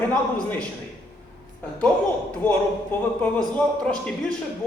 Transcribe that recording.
Оригінал був знищений. Тому твору повезло трошки більше, бо